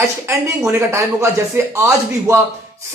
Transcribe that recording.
Match ending होने का time होगा, जैसे आज भी हुआ।